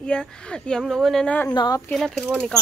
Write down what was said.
ये हम लोगों ने ना नाप के ना फिर वो निकाल।